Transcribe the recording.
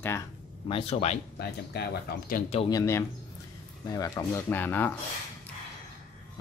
K, máy số 7 300k hoạt động chân chu nha anh em. Đây hoạt động ngược nè nó.